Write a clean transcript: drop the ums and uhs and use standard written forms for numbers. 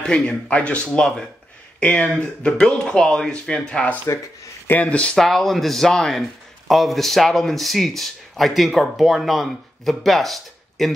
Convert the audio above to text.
Opinion, I just love it. And the build quality is fantastic, and the style and design of the Saddlemen seats, I think, are bar none the best in